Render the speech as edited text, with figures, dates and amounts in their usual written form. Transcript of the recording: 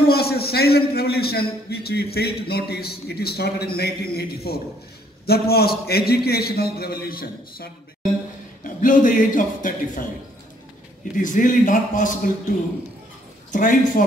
Was a silent revolution which we failed to notice. It is started in 1984. That was educational revolution started below the age of 35. It is really not possible to thrive for.